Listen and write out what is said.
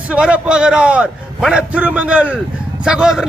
வரப்போகிறார். மன திரும்புங்கள் சகோதரன்.